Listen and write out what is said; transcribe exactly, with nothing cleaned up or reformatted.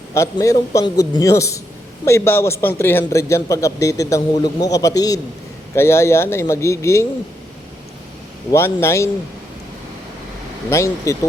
At mayroon pang good news. May bawas pang three hundred yan pag updated ang hulog mo, kapatid. Kaya yan ay magiging one nine nine two.